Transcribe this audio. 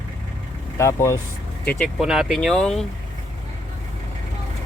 Tapos, check po natin yung